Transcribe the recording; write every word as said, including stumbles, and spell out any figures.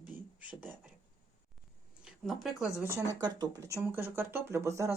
Шедеврів. Наприклад, звичайна картопля. Чому кажу картопля? Бо зараз